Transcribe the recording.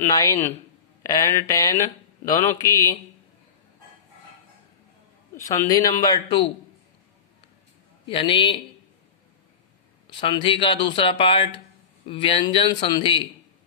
9 and 10 दोनों की संधि नंबर 2 यानी संधि का दूसरा पार्ट व्यंजन संधि।